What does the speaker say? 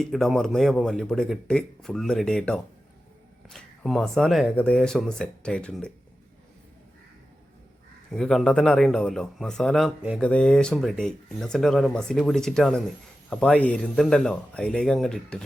ഇടാൻ മറന്നുപോയി. അപ്പോൾ മല്ലിപ്പൊടിയൊക്കെ ഇട്ട് ഫുള്ള് റെഡി ആയിട്ടോ. അപ്പം മസാല ഏകദേശം ഒന്ന് സെറ്റായിട്ടുണ്ട്. നിങ്ങൾക്ക് കണ്ടാൽ തന്നെ അറിയുണ്ടാവുമല്ലോ, മസാല ഏകദേശം റെഡിയായി. ഇന്നസെന്റ് പറഞ്ഞാൽ മസിൽ പിടിച്ചിട്ടാണെന്ന്. അപ്പോൾ ആ എരുന്തുണ്ടല്ലോ അതിലേക്ക് അങ്ങോട്ട് ഇട്ടിട്ടുണ്ട്.